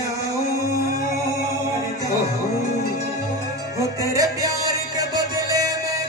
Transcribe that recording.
हो तेरे प्यार के बदले में।